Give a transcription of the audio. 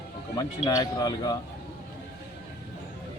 ఒక మంచి నాయకురాలుగా.